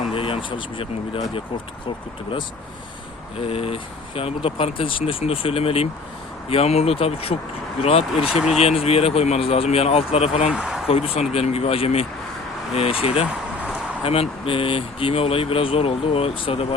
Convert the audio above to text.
Diye, yani çalışmayacak mı bir daha diye korkuttu biraz. Yani burada parantez içinde şunu da söylemeliyim. Yağmurlu tabii çok rahat erişebileceğiniz bir yere koymanız lazım. Yani altlara falan koyduysanız benim gibi acemi şeyde hemen giyme olayı biraz zor oldu. O sırada.